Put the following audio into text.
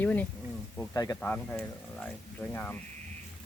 อยู่นี่ ปลูกใส่กระถางใส่อะไรสวยงาม